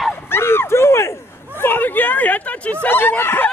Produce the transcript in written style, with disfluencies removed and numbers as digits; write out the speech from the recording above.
What are you doing? Father Gary, I thought you said you weren't playing.